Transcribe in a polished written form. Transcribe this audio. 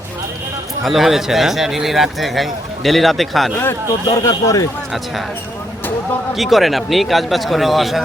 ভালো হয়েছে না? ডেলি রাত্রে খাই। ডেলি রাতে খান? তোর দরকার পরে। আচ্ছা, কি করেন আপনি? কাজ বাজ করেন কি?